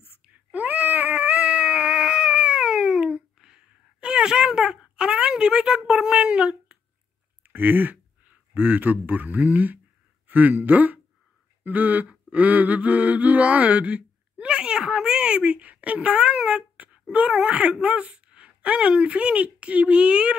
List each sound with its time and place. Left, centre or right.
0.5 s cat: right; by 5.8 s centre
5.9 s speech: centre
7.4 s speech: right
11.6 s a sound: right
17.1 s speech: right